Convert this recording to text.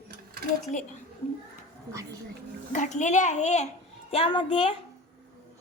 घातलेले आहे. त्यामध्ये.